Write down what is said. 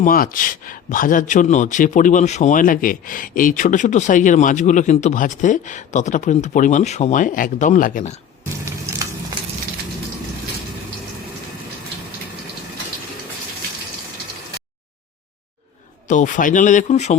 মাছ ভাজার জন্য যে পরিমাণ সময় লাগে, এই ছোট ছোট সাইজের মাছগুলো কিন্তু ভাজতে ততটা পর্যন্ত পরিমাণ সময় একদম লাগে না। তো ফাইনালে দেখুন।